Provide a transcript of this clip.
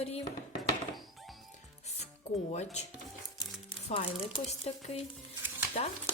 Скотч, файлик ось такий та